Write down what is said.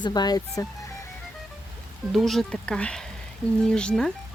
Називається дуже така ніжна.